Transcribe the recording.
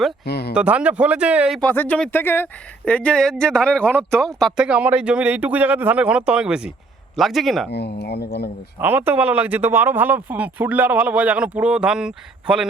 তো ধান যা ফলেছে এই পাশের জমির থেকে, এর যে ধানের ঘনত্ব, তার থেকে আমার এই জমির এইটুকু জায়গাতে ধানের ঘনত্ব অনেক বেশি লাগছে কি না? অনেক অনেক বেশি। আমার তো ভালো লাগছে, তবু আরও ভালো ফুটলে আরও ভালো বোঝা যায়। এখনো পুরো ধান ফলেনি।